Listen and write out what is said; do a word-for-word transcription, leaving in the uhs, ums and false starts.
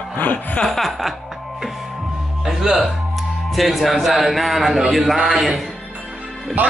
Hey, look. Ten times out of nine, I know you're lying. But